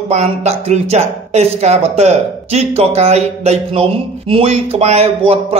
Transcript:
បានដាក់គ្រឿងចក្រអេស្កាវ៉ាទ័រជីកកកាយដីភ្នំមួយក្បែរវត្ត។